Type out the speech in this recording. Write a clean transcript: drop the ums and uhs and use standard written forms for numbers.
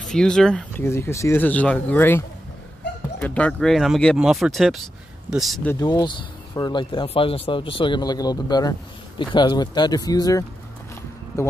Diffuser, because you can see this is just like a gray, like a dark gray, and I'm gonna get muffler tips, the duals for like the M5s and stuff, just so I get like a little bit better, because with that diffuser, the